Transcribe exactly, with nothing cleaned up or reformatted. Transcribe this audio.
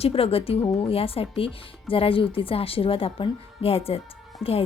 प्रगती होऊ यासाठी जरा ज्योतीचा आशीर्वाद आपण घ्यायचाच घ्यायचा.